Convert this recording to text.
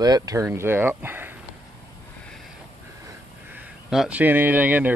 That turns out. Not seeing anything in there.